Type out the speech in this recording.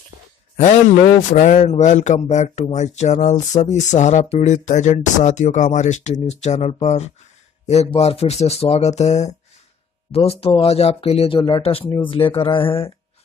Hello friend, welcome back to my channel. सभी सहारा पीड़ित agent साथियों का हमारे history news channel पर एक बार फिर से स्वागत है। दोस्तों, आज आपके लिए जो लेटेस्ट न्यूज़ लेकर आए हैं।